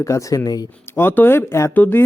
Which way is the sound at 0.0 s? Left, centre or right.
Left.